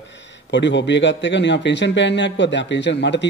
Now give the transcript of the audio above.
පොඩි හොබි එකත් එක්ක නිකන් පෙන්ෂන් ප්ලෑන් එකක්වත් දැන් පෙන්ෂන් මට.